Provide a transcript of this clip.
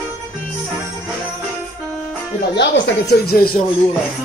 E balliamo sta canzone di Jason Derulo.